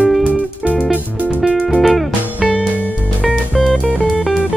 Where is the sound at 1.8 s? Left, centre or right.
Centre.